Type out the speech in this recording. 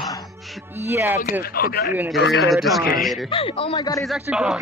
Yeah, to put you in the Get her in the Discord Discord, huh? later. Oh my god, he's actually broken.